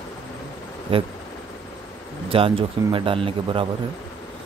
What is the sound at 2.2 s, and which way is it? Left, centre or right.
Speech, right.